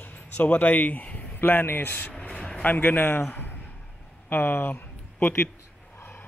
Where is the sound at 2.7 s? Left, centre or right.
Left.